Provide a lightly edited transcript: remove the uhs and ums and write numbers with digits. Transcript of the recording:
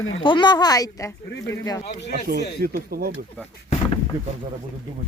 Помагайте. А що, всі товстолоби? Так. Тепер зараз буду думати.